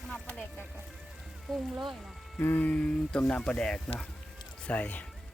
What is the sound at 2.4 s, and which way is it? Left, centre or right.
Music, left.